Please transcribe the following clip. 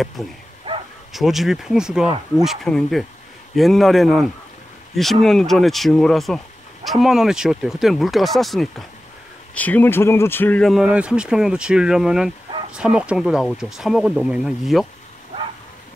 예쁘네. 저 집이 평수가 50평인데 옛날에는 20년 전에 지은 거라서 1,000만 원에 지었대요. 그때는 물가가 쌌으니까. 지금은 저 정도 지으려면은 30평 정도 지으려면은 3억 정도 나오죠. 3억은 넘어있나? 2억?